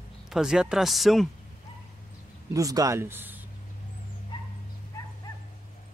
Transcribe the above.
Fazer a tração dos galhos.